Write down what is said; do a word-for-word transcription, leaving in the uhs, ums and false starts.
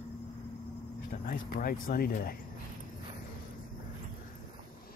Just a nice bright sunny day.